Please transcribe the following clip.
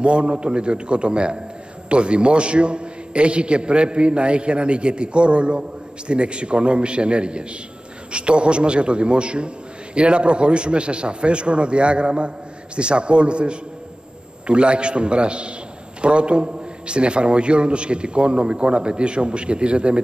Μόνο τον ιδιωτικό τομέα. Το δημόσιο έχει και πρέπει να έχει έναν ηγετικό ρόλο στην εξοικονόμηση ενέργειας. Στόχος μας για το δημόσιο είναι να προχωρήσουμε σε σαφές χρονοδιάγραμμα στις ακόλουθες τουλάχιστον δράσεις. Πρώτον, στην εφαρμογή όλων των σχετικών νομικών απαιτήσεων που σχετίζεται με